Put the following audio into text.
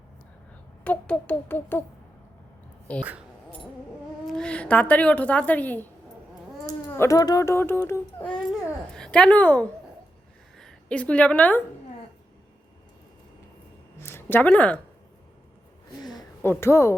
পুক পুক পুক পুক পুক। তাড়াতাড়ি ওঠো, তাড়াতাড়ি ওঠো, ওঠো ওঠো ওঠো ওঠো। কেন স্কুল যাবে না? যাবে না? ওঠো।